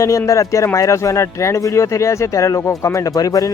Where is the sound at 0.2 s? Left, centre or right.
Left.